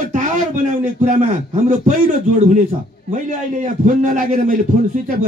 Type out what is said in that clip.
Tower बनाउने कुरामा हाम्रो पहिलो जोड हुनेछ। मैले अहिले यहाँ फोन नलागेर मैले phone switch off.